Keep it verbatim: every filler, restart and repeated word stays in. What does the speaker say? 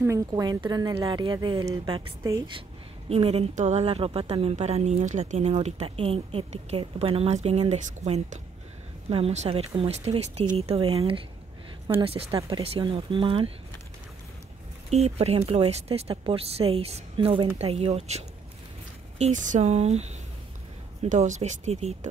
Me encuentro en el área del backstage y miren, toda la ropa también para niños la tienen ahorita en etiqueta, bueno, más bien en descuento. Vamos a ver como este vestidito, vean, el, bueno, este está a precio normal. Y por ejemplo este está por seis noventa y ocho y son dos vestiditos.